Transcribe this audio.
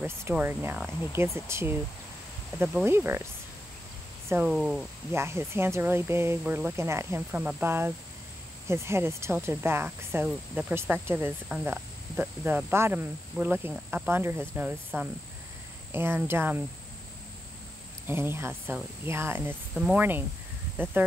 Restored now, and he gives it to the believers. So yeah, his hands are really big. We're looking at him from above. His head is tilted back, so the perspective is on the bottom. We're looking up under his nose some. And anyhow, so yeah, and it's the morning, the third.